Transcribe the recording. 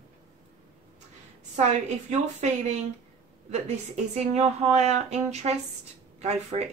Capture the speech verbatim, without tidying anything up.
So if you're feeling that this is in your higher interest, go for it.